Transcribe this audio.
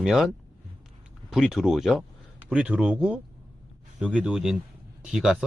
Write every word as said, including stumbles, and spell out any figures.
불이 들어오죠. 불이 들어오고 여기도 이제 D가 써.